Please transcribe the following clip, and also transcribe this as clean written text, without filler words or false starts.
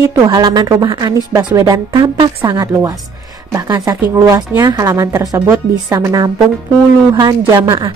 Itu halaman rumah Anies Baswedan tampak sangat luas. Bahkan saking luasnya, halaman tersebut bisa menampung puluhan jamaah.